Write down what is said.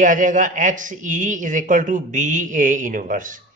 आ जाएगा X E is equal to B A inverse।